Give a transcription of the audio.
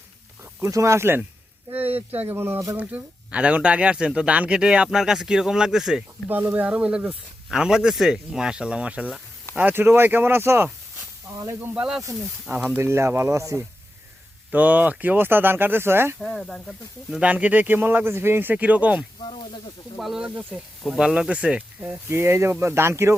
কোন সময় আসলেন? এই একটু আগে, মনে হয় আধা ঘন্টা। আধা ঘন্টা আগে আসছেন। তো ধান কেটে আপনার কাছে কিরকম লাগতেছে? খুব ভালো ভাই, আরামই লাগতেছে। আরাম লাগতেছে, মাশাল্লাহ মাশাল্লাহ। আর ছোট ভাই, কেমন আছো? ওয়ালাইকুম, ভালো আছেন? আলহামদুলিল্লাহ, ভালো আছি। তো কি অবস্থা, ধান কাটতেছো? হ্যাঁ। হ্যাঁ, ধান কাটতেছি। তো ধান কেটে কেমন লাগতেছে, ফিলিংসটা কিরকম? খুব ভালো লাগতেছে। খুব ভালো লাগতেছে। কি এই যে ধান কিরকম?